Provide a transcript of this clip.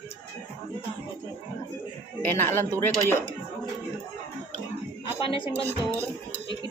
Enak lenture koyo Apane sing lentur? Iki.